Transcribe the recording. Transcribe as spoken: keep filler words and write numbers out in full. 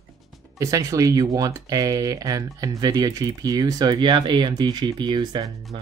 Essentially, you want a an NVIDIA G P U. So if you have A M D G P Us, then